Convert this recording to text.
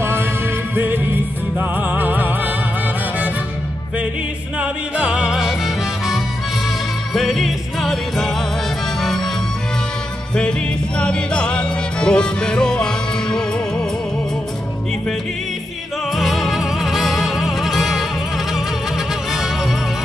Año y felicidad. Feliz Navidad. Feliz Navidad. Feliz Navidad. Próspero año y felicidad.